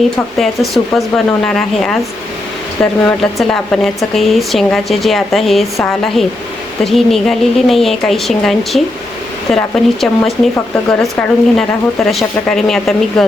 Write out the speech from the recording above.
मी फक्त याचं सूपच बनवणार आहे आज. तर मी म्हटलं चला आपण याचं काही शेंगाचे जे आता हे साल आहे तर ही निघालेली नाही आहे काही शेंगांची, तर आपण ही चम्मचने फक्त गरज काढून घेणार आहोत. तर अशा प्रकारे मी आता.